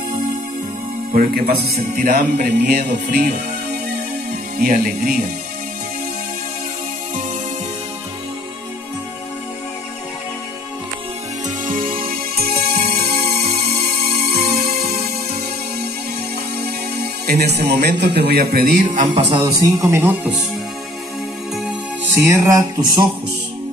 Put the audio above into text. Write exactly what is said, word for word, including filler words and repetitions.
Por el que vas a sentir hambre, miedo, frío y alegría. En este momento te voy a pedir, han pasado cinco minutos. Cierra tus ojos.